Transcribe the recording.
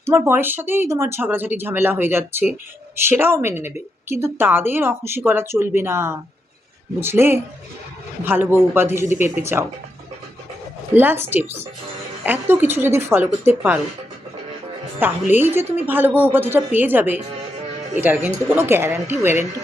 তোমার বরের সাথেই তোমার ঝগড়াঝাটি ঝামেলা হয়ে যাচ্ছে, সেটাও মেনে নেবে, কিন্তু তাদের অখুশি করা চলবে না, বুঝলে? ভালো বউ উপাধি যদি পেতে চাও। লাস্ট টিপস, এত কিছু যদি ফলো করতে পারো তাহলেই যে তুমি ভালো বউ উপাধিটা পেয়ে যাবে, এটার কিন্তু কোনো গ্যারান্টি ওয়ারেন্টি।